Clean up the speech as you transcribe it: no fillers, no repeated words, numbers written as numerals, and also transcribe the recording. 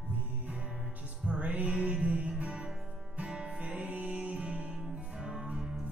We're just parading, fading from.